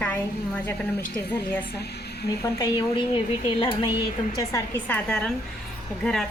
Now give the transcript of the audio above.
काय माझ्याकडनं मिस्टेक झाली असं. मी पण काही एवढी हेवी टेलर नाही आहे, तुमच्यासारखी साधारण घरात.